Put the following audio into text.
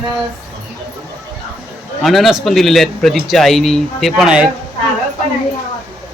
अननस पण दिलेले आहेत प्रदीपच्या आईनी, ते पण आहेत.